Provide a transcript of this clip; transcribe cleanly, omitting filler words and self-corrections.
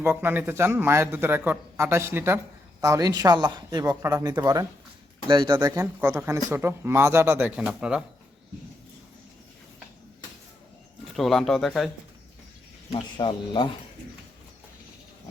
বকনা নিতে চান, মায়ের দুধের রেকর্ড 28 লিটার, তাহলে ইনশাআল্লাহ এই বকনাটা নিতে পারেন। লেজটা দেখেন কতখানি ছোট, মাজাটা দেখেন আপনারা, একটু ওলানটাও দেখাই, মাশাআল্লাহ।